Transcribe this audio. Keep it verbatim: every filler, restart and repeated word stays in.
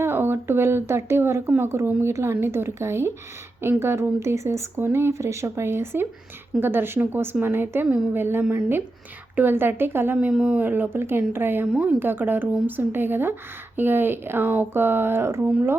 ఒక twelve thirty వరకు మాకు రూమ్ గిట్లా అన్నీ దొరికాయి. ఇంకా రూమ్ తీసేసుకొని ఫ్రెష్ అప్ అయ్యేసి ఇంకా దర్శనం కోసం అని అయితే మేము వెళ్ళామండి. ట్వెల్వ్ థర్టీకి అలా మేము లోపలికి ఎంటర్ అయ్యాము. ఇంకా అక్కడ రూమ్స్ ఉంటాయి కదా, ఇక ఒక రూమ్లో.